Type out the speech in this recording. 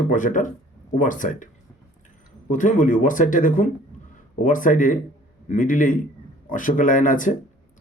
পয়সাটার overside. প্রথমে বলি ওভারসাইডটা দেখুন, ওভারসাইডে মিডিলেই অশোকা লায়ন আছে।